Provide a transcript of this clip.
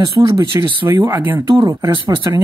Службы через свою агентуру распространяют.